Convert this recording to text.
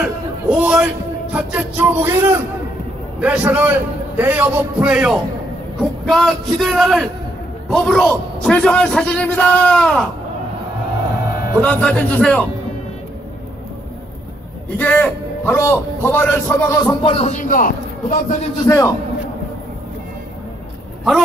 5월 첫째 주 목요일은 National Day of Prayer, 국가 기도의 날을 법으로 제정한 사진입니다. 그 다음 사진 주세요. 이게 바로 법안을 서명하고 선포하는 사진입니다. 그 다음 사진 주세요. 바로.